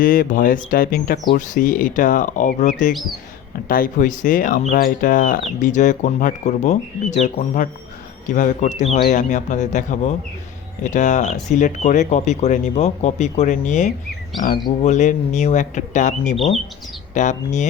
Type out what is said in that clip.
যে ভয়েস টাইপিংটা করছি এটা অভ্রতে টাইপ হয়েছে। আমরা এটা বিজয়ে কনভার্ট করব। বিজয় কনভার্ট কিভাবে করতে হয় আমি আপনাদের দেখাবো। এটা সিলেক্ট করে কপি করে নিব। কপি করে নিয়ে গুগলের নিউ একটা ট্যাব নিব। ট্যাব নিয়ে।